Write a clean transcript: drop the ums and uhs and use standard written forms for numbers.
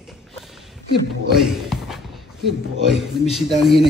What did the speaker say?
Good boy. Good boy. Let me sit down here.